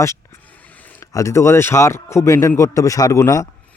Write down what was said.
আর দ্বিতীয় কথা, সার খুব মেনটেন করতে হবে সারগুনা।